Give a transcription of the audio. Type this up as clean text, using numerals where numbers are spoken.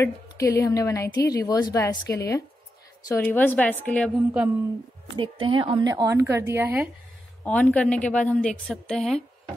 के लिए हमने बनाई थी रिवर्स बायस के लिए। सो रिवर्स बायस के लिए अब हम कम देखते हैं, हमने ऑन कर दिया है। ऑन करने के बाद हम देख सकते हैं।